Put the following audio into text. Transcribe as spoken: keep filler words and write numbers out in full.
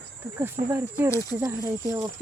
तर कसली भारी पेरूची झाडं आहे ती.